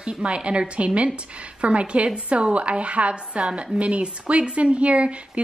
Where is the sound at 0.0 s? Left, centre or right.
Right.